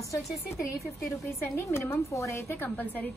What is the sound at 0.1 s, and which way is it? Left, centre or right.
Speech, left.